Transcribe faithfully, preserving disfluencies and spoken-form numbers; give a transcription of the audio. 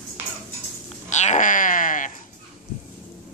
Arr.